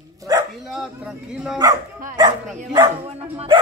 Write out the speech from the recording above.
Tranquila, tranquila. Ay, tranquila.